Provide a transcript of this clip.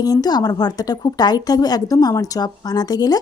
কিন্তু আমার ভর্তাটা খুব টাইট থাকবে একদম আমার চপ বানাতে গেলে।